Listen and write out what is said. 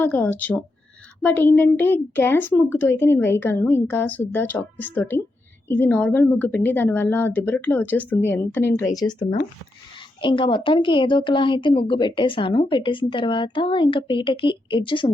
బాగా వచ్చు. బట్ ఏంటంటే గ్యాస్ ముగ్గుతో అయితే నేను వేయగలను. ఇంకా సుద్దా చాక్ పీస్ తోటి. ఇది నార్మల్ ముగ్గు పిండి, దానివల్ల దిబ్బరొట్లో వచ్చేస్తుంది ఎంత నేను ట్రై చేస్తున్నా. ఇంకా మొత్తానికి ఏదో ఒకలా అయితే ముగ్గు పెట్టేశాను. పెట్టేసిన తర్వాత ఇంకా పీటకి ఎడ్జెస్.